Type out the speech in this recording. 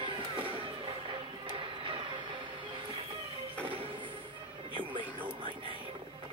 You may know my name.